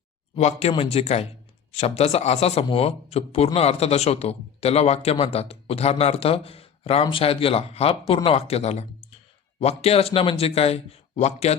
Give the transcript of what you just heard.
वाक्य म्हणजे काय? शब्दाचा असा समूह जो पूर्ण अर्थ दर्शवतो त्याला वाक्य म्हणतात. उदाहरणार्थ, राम शाळेत गेला हा पूर्ण वाक्य झाला. वाक्यरचना म्हणजे काय? वाक्यात.